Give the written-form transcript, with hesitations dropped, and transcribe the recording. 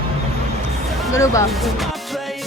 Grubo.